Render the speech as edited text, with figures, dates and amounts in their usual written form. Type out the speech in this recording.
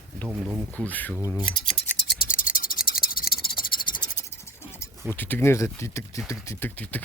Dom dom kurşunu. O titik nerede? Titik titik titik titik.